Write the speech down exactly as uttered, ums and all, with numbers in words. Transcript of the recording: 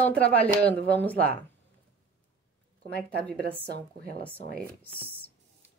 Estão trabalhando, vamos lá. Como é que tá a vibração com relação a eles?